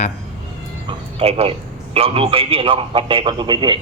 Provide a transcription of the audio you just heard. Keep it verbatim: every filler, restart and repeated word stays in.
ค่อยๆลองดูไปเรื่อยลองปัจจัยกันดูไปเรื่อย